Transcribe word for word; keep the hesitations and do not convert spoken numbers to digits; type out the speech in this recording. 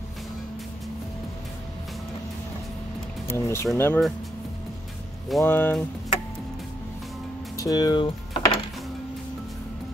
And just remember, one, two,